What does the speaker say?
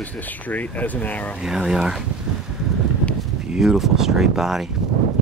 They're straight as an arrow. Yeah, they are. Beautiful straight body.